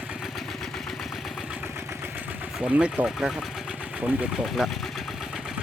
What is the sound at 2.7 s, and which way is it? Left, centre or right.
Speech, right.